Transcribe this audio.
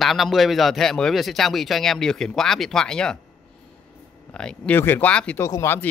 850 bây giờ thế hệ mới bây giờ sẽ trang bị cho anh em điều khiển qua app điện thoại nhá. Đấy, điều khiển qua app thì tôi không nói gì.